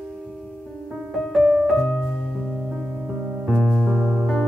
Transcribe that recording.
(no speech)